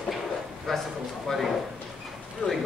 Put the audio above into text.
Vesicles budding really.